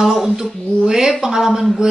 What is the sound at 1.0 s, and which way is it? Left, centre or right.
Speech, right.